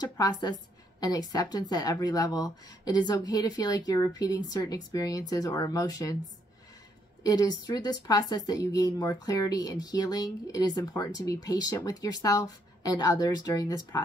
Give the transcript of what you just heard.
To process and acceptance at every level. It is okay to feel like you're repeating certain experiences or emotions. It is through this process that you gain more clarity and healing. It is important to be patient with yourself and others during this process.